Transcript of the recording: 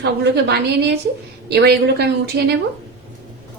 সবগুলোকে বানিয়ে নিয়েছি। এবার এগুলোকে আমি উঠিয়ে নেব।